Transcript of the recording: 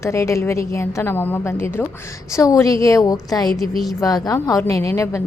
ಡೆಲಿವರಿಗೆ ಅಂತ ನಮ್ಮಮ್ಮ ಬಂದಿದ್ದರು. ಸೊ ಊರಿಗೆ ಹೋಗ್ತಾ ಇದ್ದೀವಿ ಇವಾಗ. ಅವ್ರು ನೆನ್ನೆನೇ ಬಂದು.